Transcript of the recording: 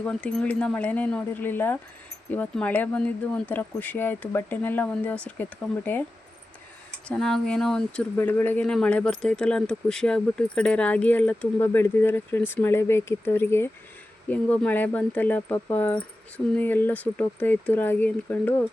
ಒಂದು ತಿಂಗಳಿಂದ ಮಳೆನೇ ನೋಡಿರಲಿಲ್ಲ. ಇವತ್ತು ಮಳೆ ಬಂದಿದ್ದು ಒಂಥರ ಖುಷಿ ಆಯಿತು. ಬಟ್ಟೆನೆಲ್ಲ ಒಂದೇ ಅವಸರಕ್ಕೆ ಎತ್ಕೊಂಡ್ಬಿಟ್ಟೆ. ಚೆನ್ನಾಗಿ ಏನೋ ಒಂಚೂರು ಬೆಳಗ್ಗೆನೆ ಮಳೆ ಬರ್ತೈತಲ್ಲ ಅಂತ ಖುಷಿ ಆಗ್ಬಿಟ್ಟು ಈ ಕಡೆ ರಾಗಿ ಎಲ್ಲ ತುಂಬ ಬೆಳೆದಿದ್ದಾರೆ ಫ್ರೆಂಡ್ಸ್. ಮಳೆ ಬೇಕಿತ್ತು ಅವರಿಗೆ, ಹೆಂಗೋ ಮಳೆ ಬಂತಲ್ಲ ಪಾಪ, ಸುಮ್ಮನೆ ಎಲ್ಲ ಸುಟ್ಟೋಗ್ತಾಯಿತ್ತು ರಾಗಿ ಅಂದ್ಕೊಂಡು.